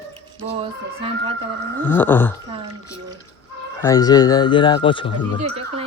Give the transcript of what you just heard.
બહુ શાંત વાતાવરણ હોય. હા. શાંતિ હોય. હા, જે જરાક ઓછો. હજી જો ચકલા.